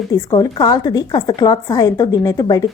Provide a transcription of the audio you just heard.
తీసుకోవాలి. కాలుతుంది, కాస్త క్లాత్ సహాయంతో దీన్ని అయితే బయటికి.